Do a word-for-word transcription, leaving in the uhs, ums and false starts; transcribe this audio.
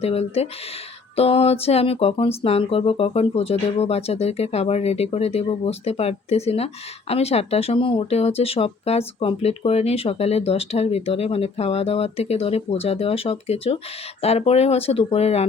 বলতে। তো হচ্ছে আমি কখন স্নান করব, কখন পুজো দেবো, বাচ্চাদেরকে খাবার রেডি করে দেবো বুঝতে পারতেছি না। আমি সাতটার সময় উঠে হচ্ছে সব কাজ কমপ্লিট করে নিই সকালে দশটার ভিতরে, মানে খাওয়া দাওয়ার থেকে ধরে পূজা দেওয়া সব কিছু। তারপরে হচ্ছে দুপুরে রান্না।